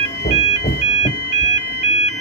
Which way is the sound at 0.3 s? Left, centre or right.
Left.